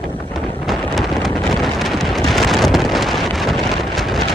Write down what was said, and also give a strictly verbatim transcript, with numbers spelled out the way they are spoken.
(no speech)